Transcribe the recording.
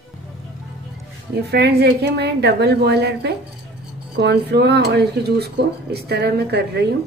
ये फ्रेंड्स देखिए, मैं डबल बॉयलर पे कॉर्नफ्लोर और ऑरेंज के जूस को इस तरह मैं कर रही हूँ।